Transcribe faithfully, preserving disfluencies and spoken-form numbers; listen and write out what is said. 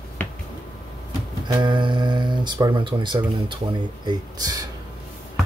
And Spider-Man twenty-seven and twenty-eight.